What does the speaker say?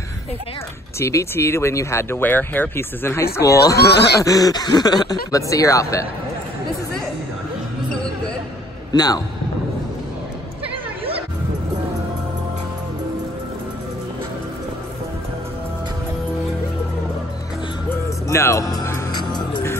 Hair. TBT to when you had to wear hair pieces in high school. Let's see your outfit. This is it. Does it look good? No. No.